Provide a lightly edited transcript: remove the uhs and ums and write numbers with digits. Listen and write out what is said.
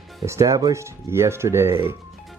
Established yesterday.